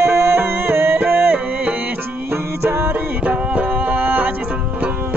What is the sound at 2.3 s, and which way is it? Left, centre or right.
Music, right.